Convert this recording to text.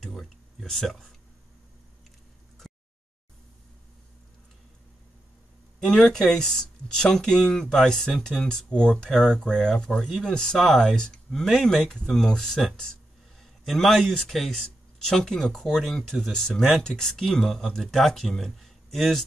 Do it yourself. In your case, chunking by sentence or paragraph or even size may make the most sense. In my use case, chunking according to the semantic schema of the document is